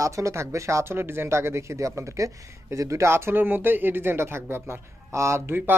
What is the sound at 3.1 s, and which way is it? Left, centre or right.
Speech, right.